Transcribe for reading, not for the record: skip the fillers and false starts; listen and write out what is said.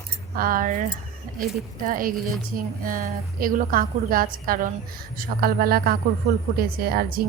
আর এদিকটা এগুলো এগুলো কাঁকুর গাছ, কারণ সকালবেলা কাঁকুর ফুল ফুটেছে। আর।